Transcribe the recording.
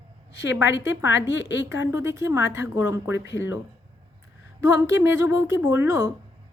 সে বাড়িতে পা দিয়ে এই কাণ্ড দেখে মাথা গরম করে ফেলল। ধমকে মেজ বউকে বলল,